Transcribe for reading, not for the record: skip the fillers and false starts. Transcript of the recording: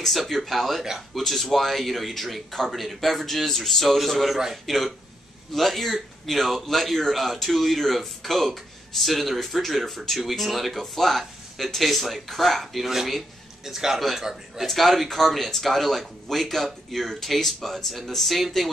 Up your palate, which is why, you know, you drink carbonated beverages or sodas or whatever. Right. You know, let your 2 liter of Coke sit in the refrigerator for 2 weeks and let it go flat. It tastes like crap. You know what I mean? It's got to be carbonated, right? It's got to be carbonated. It's got to like wake up your taste buds. And the same thing.